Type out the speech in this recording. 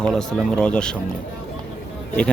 সাল্লামের রওজার সামনে। এখানে।